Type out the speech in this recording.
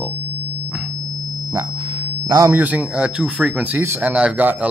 Now I'm using two frequencies, and I've got a